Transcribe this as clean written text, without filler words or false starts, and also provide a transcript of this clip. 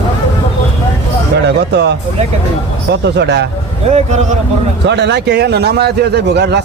ছটা কত? কত ছটা? ছটা নাই কে নামায় দিয়ে যাইব।